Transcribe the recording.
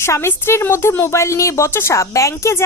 স্বামী স্ত্রীর মধ্যে মোবাইল নিয়ে বচসা, ব্যাংকে।